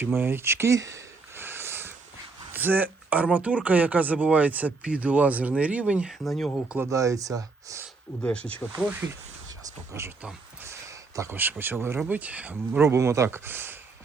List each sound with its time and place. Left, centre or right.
0.0 s speech: right
0.8 s speech: right
1.4 s a sound: right
3.3 s speech: right
6.2 s speech: centre
6.9 s speech: right
8.2 s speech: centre
8.8 s speech: right
10.8 s a sound: right
11.3 s speech: right
12.0 s speech: right
12.8 s speech: right